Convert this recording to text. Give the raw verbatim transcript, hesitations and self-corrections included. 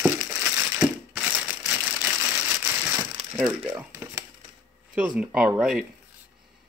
There we go. Feels all right.